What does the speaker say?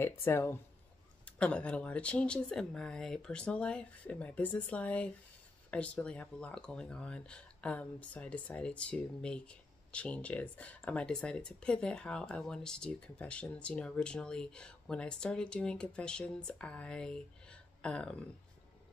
So I've had a lot of changes in my personal life, in my business life. I just really have a lot going on. So I decided to make changes. I decided to pivot how I wanted to do confessions. You know, originally when I started doing confessions, I